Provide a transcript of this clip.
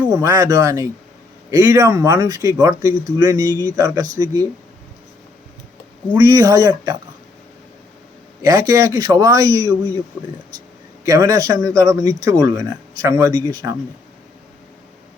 মায়া দয়া নেই। এইরকম মানুষকে ঘর থেকে তুলে নিয়ে গিয়ে তার কাছ থেকে 20,000 টাকা, একে একে সবাই এই অভিযোগ করে যাচ্ছে। ক্যামেরার সামনে তারা তো মিথ্যে বলবে না, সাংবাদিকের সামনে।